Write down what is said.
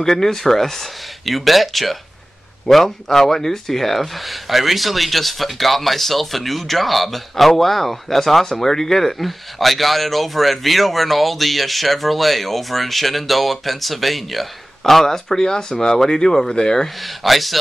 Good news for us. You betcha. Well, what news do you have? I recently just got myself a new job. Oh, wow. That's awesome. Where do you get it? I got it over at Vito Rinaldi Chevrolet over in Shenandoah, Pennsylvania. Oh, that's pretty awesome. What do you do over there? I sell